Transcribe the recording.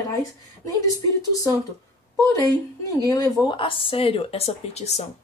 Gerais nem do Espírito Santo. Porém, ninguém levou a sério essa petição.